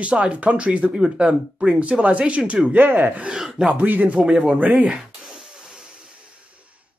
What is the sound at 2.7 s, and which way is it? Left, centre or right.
Speech, right.